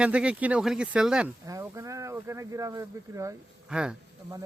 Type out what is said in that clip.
এখান থেকে কিনে ওখানে কি সেল দেন? হ্যাঁ, ওখানে ওখানে গ্রামে বিক্রি হয়। হ্যাঁ। মানে।